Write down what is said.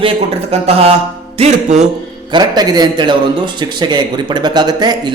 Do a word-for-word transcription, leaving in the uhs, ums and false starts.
ಕೊಟ್ಟಿರ್ತಕ್ಕಂತಹ ತೀರ್ಪು ಕರೆಕ್ಟ್ ಆಗಿದೆ ಅಂತೇಳಿ ಅವರೊಂದು ಶಿಕ್ಷೆಗೆ ಗುರಿ ಪಡಬೇಕಾಗುತ್ತೆ.